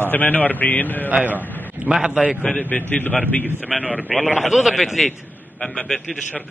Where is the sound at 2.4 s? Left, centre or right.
Left.